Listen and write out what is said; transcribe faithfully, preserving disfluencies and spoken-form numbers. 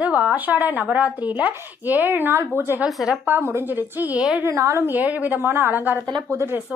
ஆஷாட நவராத்திரியில் ஏழு நாள் பூஜைகள் சிறப்பாக முடிஞ்சிடுச்சு. ஏழு நாளும் ஏழு விதமான அலங்காரத்தில் புது ட்ரெஸ்.